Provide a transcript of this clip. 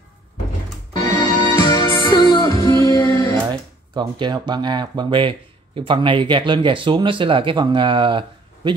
Đấy, còn trên học băng A, học băng B. Cái phần này gạt lên gạt xuống nó sẽ là cái phần ví.